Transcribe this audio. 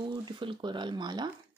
Beautiful coral Mala.